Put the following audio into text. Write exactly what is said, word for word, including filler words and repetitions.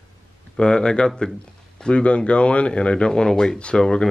But I got the glue gun going and I don't want to wait, so we're gonna